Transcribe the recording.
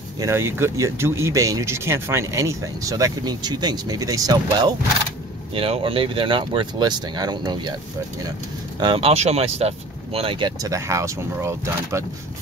You know, you do eBay and you just can't find anything. So that could mean two things. Maybe they sell well, you know, or maybe they're not worth listing. I don't know yet, but, you know, I'll show my stuff when I get to the house when we're all done. But